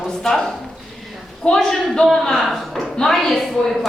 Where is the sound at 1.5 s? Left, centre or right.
Centre.